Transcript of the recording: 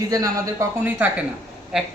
Design আমাদের কখনোই থাকে না। এক।